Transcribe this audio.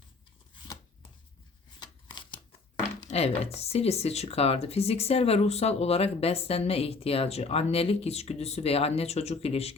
Evet, Siris'i çıkardı. Fiziksel ve ruhsal olarak beslenme ihtiyacı, annelik içgüdüsü veya anne çocuk ilişkisi.